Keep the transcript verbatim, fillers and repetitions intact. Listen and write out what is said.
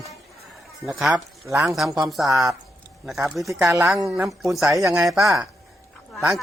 นะครับ ล้างทำความสะอาดนะครับ วิธีการล้างน้ำปูนใสยังไงป้า ล้าง